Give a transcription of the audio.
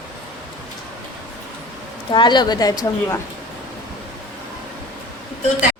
તો હાલો બધા જમવા.